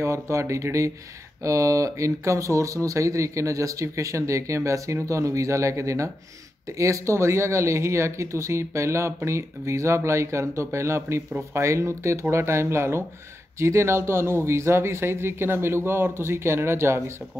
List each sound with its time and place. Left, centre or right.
0.0 s speech: right